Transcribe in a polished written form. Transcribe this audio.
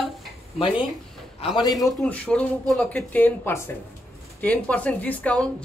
মানে আমার এই নতুন শোরুম উপলক্ষে 10% ডিসকাউন্ট।